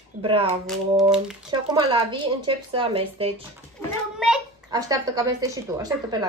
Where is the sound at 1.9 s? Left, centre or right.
Centre.